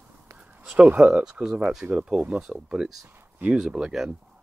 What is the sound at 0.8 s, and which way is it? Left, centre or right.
Speech, centre.